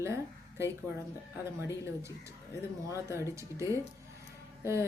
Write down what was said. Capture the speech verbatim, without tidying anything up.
கை குழந்த அதை மடியில் வச்சுக்கிட்டு இது மோளத்தை அடிச்சுக்கிட்டு.